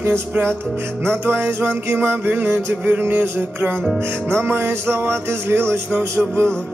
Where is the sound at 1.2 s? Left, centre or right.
Right.